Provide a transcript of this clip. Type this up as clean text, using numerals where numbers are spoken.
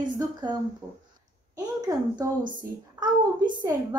Do campo. Encantou-se ao observar.